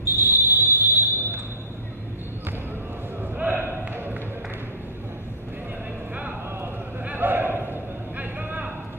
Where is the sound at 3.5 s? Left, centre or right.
Right.